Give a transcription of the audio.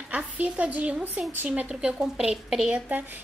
A fita de 1 centímetro que eu comprei preta.